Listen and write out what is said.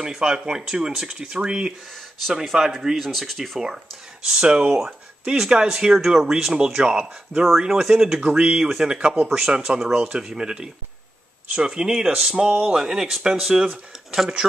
75.2 and 63, 75 degrees and 64. So these guys here do a reasonable job. They're, you know, within a degree, within a couple of percents on the relative humidity. So if you need a small and inexpensive temperature